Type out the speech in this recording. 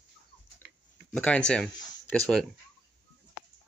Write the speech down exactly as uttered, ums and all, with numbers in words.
Makai and Sam, guess what?